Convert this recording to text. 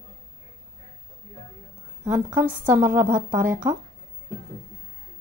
غنبقى مستمرة بهذه الطريقة.